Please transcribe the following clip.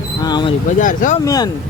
હા, અમારી બજાર છે મેન.